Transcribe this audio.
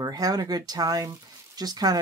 We're having a good time, just kind